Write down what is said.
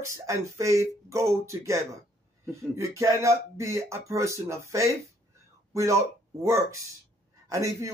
And faith go together. You cannot be a person of faith without works. And if you